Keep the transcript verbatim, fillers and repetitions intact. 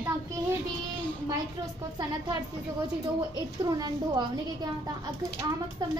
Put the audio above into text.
توهان ڪنهن به مائڪروسڪوپ سان نٿا ڏسي سگهو، ڇو ته اهو ايترو ننڍو آهي، ان کي توهان اک عام اک سان.